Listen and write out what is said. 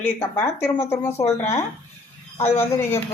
சொல்லியிருக்கேன்ப்பா, திரும்ப திரும்ப சொல்கிறேன். அது வந்து நீங்கள்.